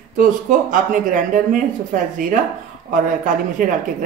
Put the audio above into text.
तो उसको आपने ग्राइंडर में सफ़ेद ज़ीरा और काली मिर्ची डाल के।